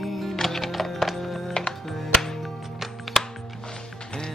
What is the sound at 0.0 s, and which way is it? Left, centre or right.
Music, centre.